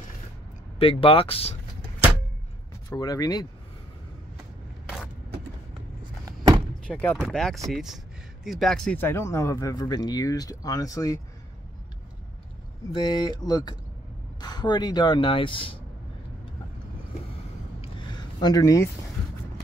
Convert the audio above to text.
Big box for whatever you need. Check out the back seats. These back seats, I don't know have ever been used, honestly. They look pretty darn nice. Underneath,